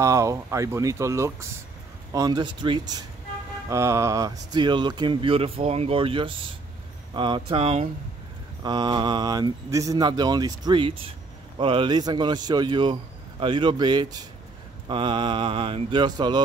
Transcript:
How Aibonito looks on the street. Still looking beautiful and gorgeous town. And this is not the only street, but at least I'm gonna show you a little bit. And there's a lot